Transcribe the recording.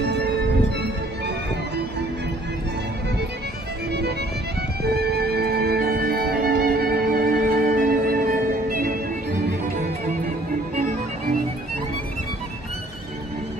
(no speech)